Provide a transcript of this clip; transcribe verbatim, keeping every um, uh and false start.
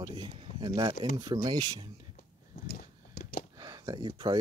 And that information that you prioritize.